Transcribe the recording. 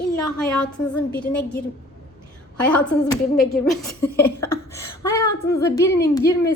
İlla hayatınızın birine girmesi, hayatınıza birinin girmesi.